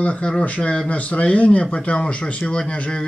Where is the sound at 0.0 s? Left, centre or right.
Left.